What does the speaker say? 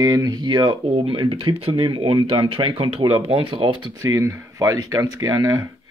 Hier oben in Betrieb zu nehmen und dann Train Controller Bronze raufzuziehen, weil ich ganz gerne